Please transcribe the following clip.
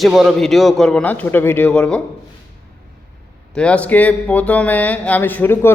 বেশি বড় ভিডিও করব না, ছোট ভিডিও করব। তো আজকে প্রথমে আমি শুরু।